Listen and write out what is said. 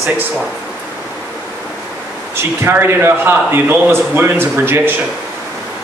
Sex life. She carried in her heart the enormous wounds of rejection.